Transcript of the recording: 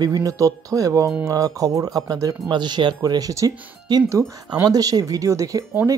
বিভিন্ন তথ্য এবং খবর আপনাদের মাঝে শেয়ার করে এসেছি। কিন্তু আমাদের সেই ভিডিও দেখে অনেক